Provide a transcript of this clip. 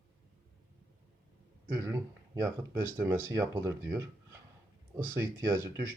Ürün yakıt beslemesi yapılır diyor. Isı ihtiyacı düştü.